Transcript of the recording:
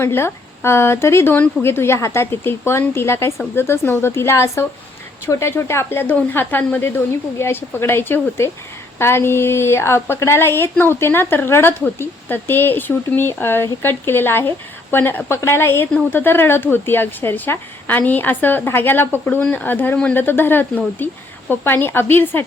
म्हटलं तरी दोन फुगे तुझ्या हातात येतील, पण तिला काही समजतच नव्हतं. तिला असं छोट्या छोट्या आपल्या दोन हातांमध्ये दोन्ही फुगे असे पकडायचे होते आणि पकडायला येत नव्हते ना, तर रडत होती. तर ते शूट मी हे कट केलेलं आहे, पण पकडायला येत नव्हतं तर रडत होती अक्षरशः. आणि असं धाग्याला पकडून धर म्हणलं तर धरत नव्हती. पप्पांनी अबीरसाठी.